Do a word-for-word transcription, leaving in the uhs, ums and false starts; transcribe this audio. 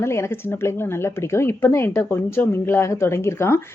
அதனால எனக்கு சின்ன பிள்ளைங்களும் நல்லா பிடிக்கும். இப்போ தான் என்கிட்ட கொஞ்சம் மிங்கிளாக தொடங்கியிருக்கான்.